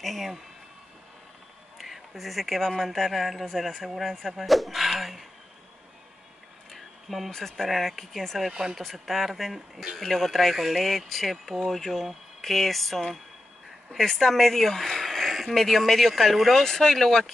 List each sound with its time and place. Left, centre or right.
0.0 s speech: centre
1.8 s a sound: centre
2.8 s speech: centre
6.7 s a sound: centre
7.3 s speech: centre
8.5 s speech: right
8.7 s speech: centre
15.2 s a sound: centre
15.5 s speech: centre
16.9 s speech: centre